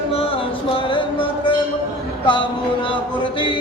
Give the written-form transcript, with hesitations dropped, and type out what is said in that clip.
स्मरण मात्र कामना पूर्ती.